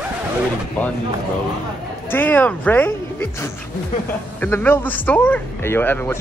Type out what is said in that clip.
Look at these buns, bro. Damn, Ray. In the middle of the store? Hey, yo, Evan, what's